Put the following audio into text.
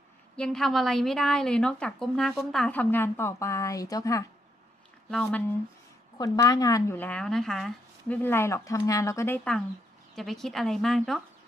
ยังทำอะไรไม่ได้เลยนอกจากก้มหน้าก้มตาทำงานต่อไปเจ้าค่ะ เรามันคนบ้างานอยู่แล้วนะคะ ไม่เป็นไรหรอกทำงานเราก็ได้ตังค์จะไปคิดอะไรมากเนาะ